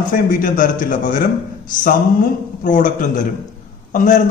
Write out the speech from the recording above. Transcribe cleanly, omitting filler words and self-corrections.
ആൽഫയും ബീറ്റയും തരത്തില്ല, പകരം സമ്മും പ്രോഡക്റ്റും തരും. അന്നേരം.